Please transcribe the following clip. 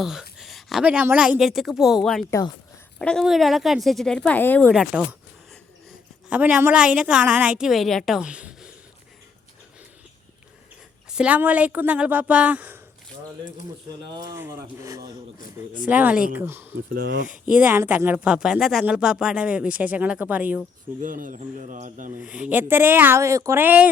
അപ്പം നമ്മൾ അതിന്റെ അടുത്തേക്ക് പോവുകയാണ് കേട്ടോ. ഇവിടെ വീടുകളൊക്കെ അനുസരിച്ചിട്ട് ഒരു പഴയ വീടാട്ടോ. അപ്പം നമ്മൾ അതിനെ കാണാനായിട്ട് വരിക കേട്ടോ. അസ്സലാമു അലൈക്കും തങ്ങൾ പാപ്പ. അസ്സലാമു അലൈക്കും. ഇതാണ് തങ്ങൾ പാപ്പ. എന്താ തങ്ങൾ പാപ്പയുടെ വിശേഷങ്ങളൊക്കെ പറയൂ. എത്ര കുറേ.